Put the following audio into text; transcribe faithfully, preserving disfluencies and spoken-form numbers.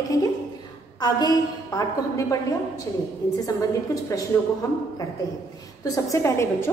देखेंगे आगे पाठ को हमने पढ़ लिया, चलिए इनसे संबंधित कुछ प्रश्नों को हम करते हैं। तो सबसे पहले बच्चों।